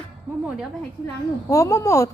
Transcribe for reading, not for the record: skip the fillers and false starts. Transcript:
โมโมเดี๋ยวไปให้ทีหลังหนู โอ้โมโม